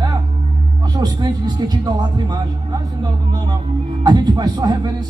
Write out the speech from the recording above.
Pastor, os crentes dizem que a gente idolatra a imagem. Não, não idolatra, não. A gente faz só reverenciar.